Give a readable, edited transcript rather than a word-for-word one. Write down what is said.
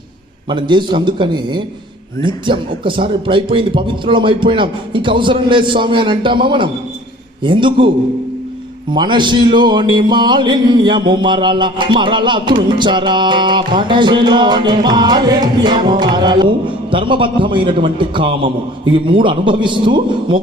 మనం చేసుకు. అందుకని నిత్యం ఒక్కసారి ఇప్పుడు అయిపోయింది, పవిత్రులం అయిపోయినాం, ఇంక అవసరం లేదు స్వామి అని అంటామా మనం? ఎందుకు? మనషిలోని మాలిన్యము మరల మరల త్రుంచరా, మనషిలోని మాలిన్యము మరల ధర్మబద్ధమైనటువంటి కామము, ఇవి మూడు అనుభవిస్తూ.